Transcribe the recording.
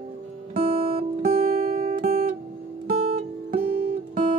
(no speech)